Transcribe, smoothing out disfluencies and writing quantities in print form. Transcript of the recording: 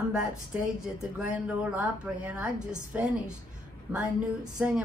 I'm backstage at the Grand Ole Opry, and I just finished my new singing.